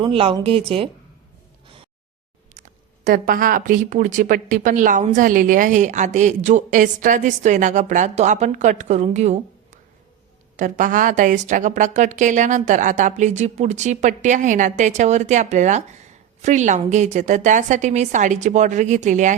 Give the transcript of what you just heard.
लावून घ्यायचे. तर पहा, आपली ही पुढची पट्टी पण लावून झालेली आहे. आता जो एक्स्ट्रा दिसतोय ना कपडा, तो आपण कट करून घेऊ. तर पहा, आता एक्स्ट्रा कपडा कट केल्यानंतर आता आपली जी पुढची पट्टी आहे ना, त्याच्यावरती आपल्याला फ्रिल लावून घ्यायचे. तर त्यासाठी मी साडीची बॉर्डर घेतलेली आहे.